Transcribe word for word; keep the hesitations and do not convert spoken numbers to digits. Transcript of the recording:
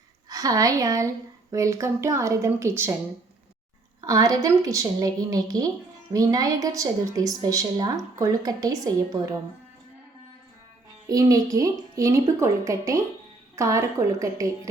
Hi all, welcome to Aaratham Kitchen. Aaratham கிச்சனில் இன்னைக்கு விநாயகர் சதுர்த்தி ஸ்பெஷலாக கொழுக்கட்டை செய்ய போகிறோம். இன்னைக்கு இனிப்பு கொழுக்கட்டை, கார கொழுக்கட்டை.